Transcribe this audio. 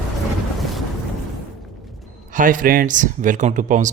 Hi friends, welcome to Pavan's.